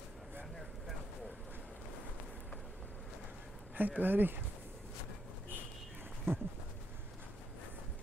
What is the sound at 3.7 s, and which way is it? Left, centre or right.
Speech, right.